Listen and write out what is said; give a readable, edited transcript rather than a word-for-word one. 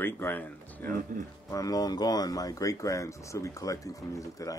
Great-grands, you know. When I'm long gone, my great-grands will still be collecting from music that I